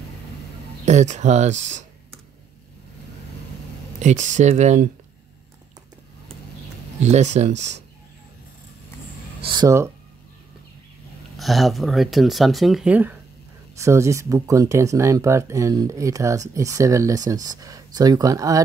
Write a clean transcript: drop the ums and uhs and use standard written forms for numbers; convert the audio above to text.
It has 87 lessons. So I have written something here. So this book contains 9 parts and it has 87 lessons. So you can add.